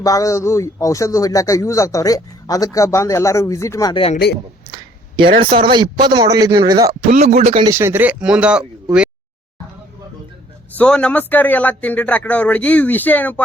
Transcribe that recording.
ಭಾಗದ ಔಷಧ ಹೊಡ್ಲಾಕ ಯೂಸ್ ಆಗ್ತಾವ್ರಿ. ಅದಕ್ಕೆ ಬಂದು ಎಲ್ಲಾರು ವಿಸಿಟ್ ಮಾಡ್ರಿ ಅಂಗಡಿ. 2020 ಮಾಡಲ್ ಐತಿ ನೋಡ್ರಿ ಇದು. Full good condition ಐತ್ರಿ ಮುಂದ. ಸೊ ನಮಸ್ಕಾರ ಎಲ್ಲ ತಿಂಡಿ ಟ್ರಾಕ್ಟರ್ ಅವ್ರೊಳಗೆ. ಈ ವಿಷಯ ಏನಪ್ಪಾ?